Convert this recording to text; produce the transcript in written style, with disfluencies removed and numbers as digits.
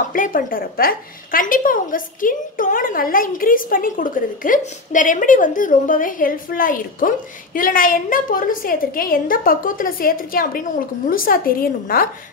Apply பண்ணிட்டு வரப்ப கண்டிப்பாக உங்கள் ஸ்கின் டோனை நல்லா இன்க்ரீஸ் பண்ணி கொடுக்கறதுக்கு இந்த ரெமெடி வந்து ரொம்பவே ஹெல்ப்ஃபுல்லாக இருக்கும். இதில் நான் என்ன பொருள் சேர்த்துருக்கேன், எந்த பக்குவத்தில் சேர்த்துருக்கேன் அப்படின்னு உங்களுக்கு முழுசாக தெரியணும்னா